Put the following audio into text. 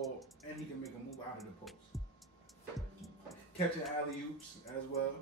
And he can make a move out of the post. Catching alley-oops as well.